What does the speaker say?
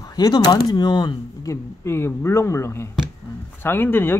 얘도 만지면 이게 물렁물렁해. 상인들은 여기.